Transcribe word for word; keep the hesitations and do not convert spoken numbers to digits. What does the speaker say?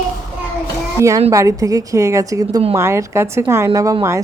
কিয়ান বাড়ি থেকে খেয়ে গেছে, কিন্তু মায়ের কাছে খায় না বা মায়ের।